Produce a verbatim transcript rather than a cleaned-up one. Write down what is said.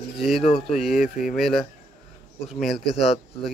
जी दोस्तों, ये फीमेल है, उस मेल के साथ लगी।